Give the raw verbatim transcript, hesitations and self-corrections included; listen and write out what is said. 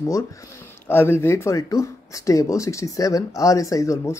More. I will wait for it to stay above sixty-seven. R S I is almost